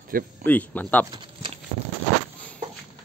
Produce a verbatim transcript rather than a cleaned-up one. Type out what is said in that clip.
Sip. Wih, mantap.